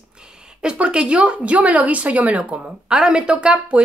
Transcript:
Es porque yo me lo guiso, yo me lo como. Ahora me toca, pues,